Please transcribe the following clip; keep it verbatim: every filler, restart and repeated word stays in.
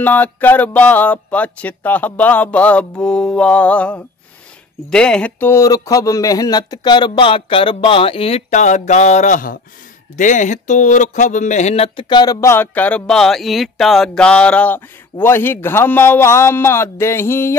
ना करबा पछताबा बबुआ। देह तोर खूब मेहनत करबा करबा ईटा गारा, देह तोर खूब मेहनत करबा करबा ईटा गारा, वही घमवा मा देहिया।